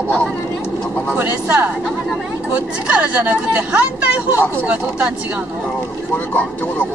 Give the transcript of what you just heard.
これさ、こっちからじゃなくて反対方向が途端違うの。なるほど、これか。ってことは。